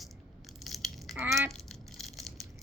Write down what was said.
ครับ